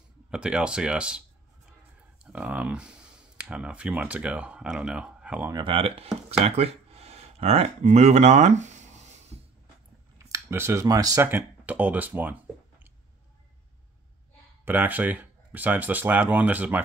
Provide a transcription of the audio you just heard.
at the LCS. I don't know, a few months ago. I don't know how long I've had it exactly. All right, moving on. This is my second to oldest one. But actually, besides the slabbed one, this is my